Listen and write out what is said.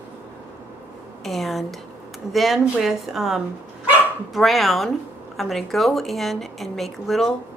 And then with brown, I'm going to go in and make little